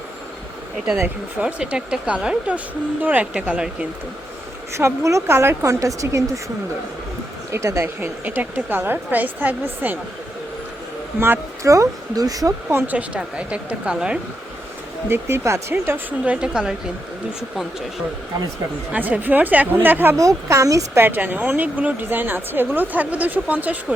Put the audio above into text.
এটা দেখেন শর্টস, এটা একটা কালার, এটা সুন্দর একটা কালার কিন্তু, সবগুলো কালার কন্ট্রাস্টই কিন্তু সুন্দর। এটা দেখেন, এটা একটা কালার, প্রাইস থাকবে সেম মাত্র 250 টাকা। এটা একটা কালার দেখতেই পাচ্ছেন, এটাও সুন্দর একটা কালার কিন্তু, 250। কামিজ প্যাটার্ন। আচ্ছা ভিউয়ার্স, এখন দেখাবো কামিজ প্যাটার্নে অনেকগুলো ডিজাইন আছে, এগুলো থাকবে 250 করে।